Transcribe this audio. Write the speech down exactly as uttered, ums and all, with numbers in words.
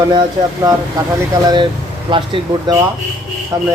এখানে আছে আপনার কাঠালি কালারের প্লাস্টিক বোর্ড দেওয়া সামনে।